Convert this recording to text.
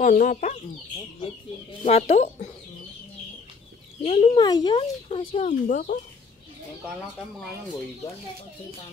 Kono apa? Watu? Ya lumayan, masih amba kok. Yang kana kan mengana nggo ikan apa ceritane.